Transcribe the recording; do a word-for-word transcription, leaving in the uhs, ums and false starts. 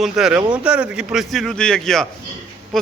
Волонтери. А волонтери такі прості люди, як я.